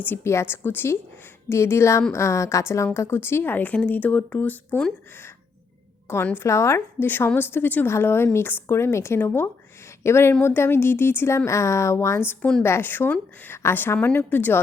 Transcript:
পেঁয়াজ কুচি দিয়ে দিলাম, কাঁচা লঙ্কা কুচি, আর এখানে দিয়ে দেবো 2 স্পুন কর্নফ্লাওয়ার। দিয়ে সমস্ত কিছু ভালোভাবে মিক্স করে মেখে নেবো। এবার এর মধ্যে আমি দিয়ে দিয়েছিলাম 1 স্পুন বেসন আর সামান্য একটু জল।